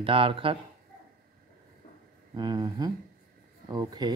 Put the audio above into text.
Dar khat. Okay.